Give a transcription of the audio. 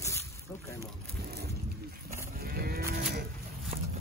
Oké, man.